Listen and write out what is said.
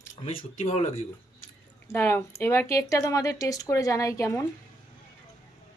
আমি সত্যি ভালো লাগছে গো। দাঁড়াও, এবার কেকটা তোমাদের টেস্ট করে জানাই কেমন।